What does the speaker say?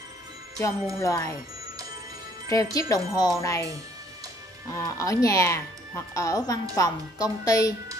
cho muôn loài. Treo chiếc đồng hồ này ở nhà hoặc ở văn phòng, công ty.